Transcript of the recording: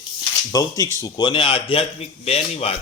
ભૌતિક સુખો અને આધ્યાત્મિક બેની વાત.